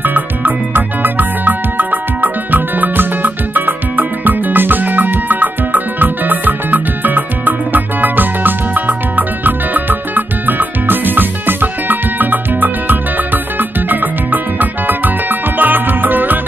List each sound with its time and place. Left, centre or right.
0.0 s music: right